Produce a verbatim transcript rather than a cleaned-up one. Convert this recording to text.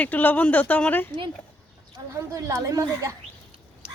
একটু লবণ দাও তো আমারে। আলহামদুলিল্লাহ, আলাই মাঝে।